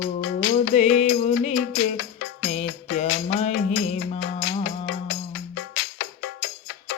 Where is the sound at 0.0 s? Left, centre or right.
Left.